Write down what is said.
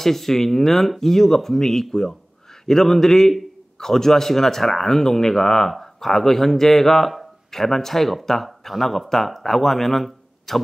수 있는 이유가 분명히 있고요. 여러분들이 거주하시거나 잘 아는 동네가 과거, 현재가 별반 차이가 없다, 변화가 없다 라고 하면은